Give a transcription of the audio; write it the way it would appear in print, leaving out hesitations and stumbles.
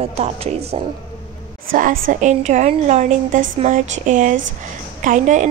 That reason. So as an intern, learning this much is kinda.